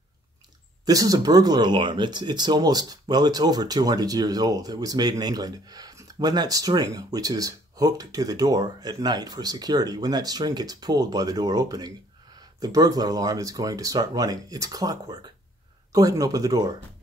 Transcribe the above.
This is a burglar alarm. It's almost, well, it's over 200 years old. It was made in England. When that string, which is hooked to the door at night for security, when that string gets pulled by the door opening, the burglar alarm is going to start running. It's clockwork. Go ahead and open the door.